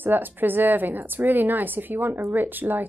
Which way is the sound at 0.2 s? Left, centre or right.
Right.